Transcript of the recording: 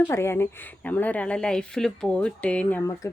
പറയാൻ, നമ്മളൊരാളെ ലൈഫിൽ പോയിട്ട് നമുക്ക്.